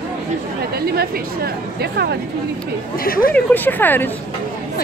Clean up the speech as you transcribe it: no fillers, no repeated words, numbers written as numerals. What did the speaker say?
هذا اللي ما فيهش الثقة غادي تولي فيه. ويلي كلشي خارج.